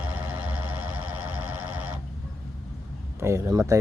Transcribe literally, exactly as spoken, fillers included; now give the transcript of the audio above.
Ayun, namatay.